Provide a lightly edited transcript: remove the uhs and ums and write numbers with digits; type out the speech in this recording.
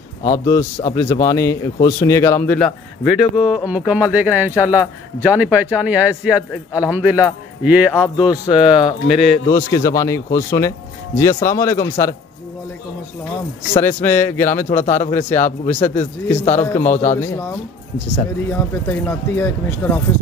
आप दोस्त अपनी ज़बानी खुद सुनिएगा। अल्हम्दुलिल्लाह वीडियो को मुकम्मल देखना है इंशाअल्लाह। जानी पहचानी हैसियत अल्हम्दुलिल्लाह, ये आप दोस्त मेरे दोस्त की ज़बानी खुद सुने। जी अस्सलाम वालेकुम सर। वालेकुम अस्सलाम। सर इसमें गिरामी थोड़ा तारुफ करें से आप वैसे किसी तारुफ के मोहताज नहीं है। जी सर। मेरी यहाँ पे तैनाती है कमिश्नर ऑफिस।